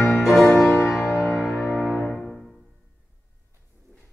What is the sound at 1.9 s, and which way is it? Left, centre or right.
Music, left.